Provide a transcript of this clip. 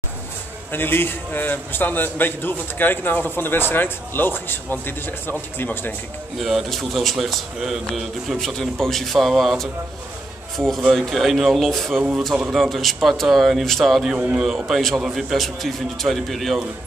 En jullie, we staan een beetje droevig te kijken naar afloop van de wedstrijd. Logisch, want dit is echt een anticlimax, denk ik. Ja, dit voelt heel slecht. De club zat in een positief vaarwater. Vorige week een en al lof hoe we het hadden gedaan tegen Sparta, een nieuw stadion. Opeens hadden we weer perspectief in die tweede periode.